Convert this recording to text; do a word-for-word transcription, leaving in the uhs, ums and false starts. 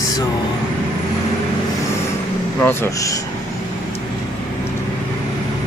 No cóż.